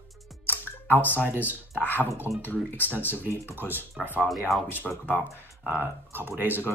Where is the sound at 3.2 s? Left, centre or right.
Right.